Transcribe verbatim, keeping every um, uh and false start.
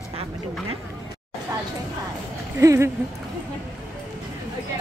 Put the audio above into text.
ตามมาดูนะ ช่วยถ่าย